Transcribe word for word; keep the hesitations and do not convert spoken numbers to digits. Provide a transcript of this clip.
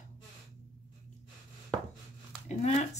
And that's